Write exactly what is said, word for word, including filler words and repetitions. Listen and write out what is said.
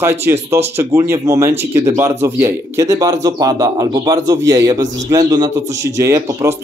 Słuchajcie, jest to szczególnie w momencie, kiedy bardzo wieje. Kiedy bardzo pada albo bardzo wieje, bez względu na to, co się dzieje, po prostu